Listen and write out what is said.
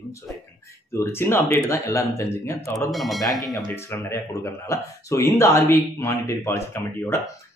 சொல்லியிருக்காங்க. இது ஒரு சின்ன அப்டேட் தான், எல்லாரும் தெரிஞ்சுக்கங்க. தொடர்ந்து நம்ம பேங்கிங் அப்டேட்ஸ்லாம் நிறையா கொடுக்கறதுனால ஸோ இந்த RBI monetary policy கமிட்டியோட